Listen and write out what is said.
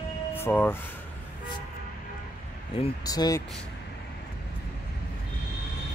For intake.